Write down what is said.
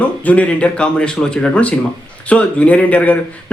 Junior NTR కాంబినేషన్లో వచ్చేటటువంటి cinema. So junior NTR గారు.